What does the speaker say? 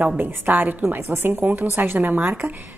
Bem-estar e tudo mais. Você encontra no site da minha marca.